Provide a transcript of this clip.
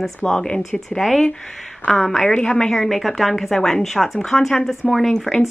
This vlog into today. I already have my hair and makeup done because I went and shot some content this morning for